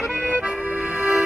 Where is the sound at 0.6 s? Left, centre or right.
Centre.